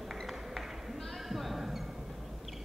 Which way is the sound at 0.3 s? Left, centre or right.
Centre.